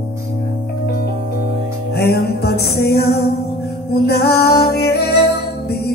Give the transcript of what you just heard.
Ay ang pagsayaw mo ng.